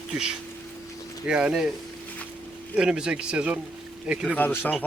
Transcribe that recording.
Müthiş. Yani önümüzdeki sezon ekilir bu mısır.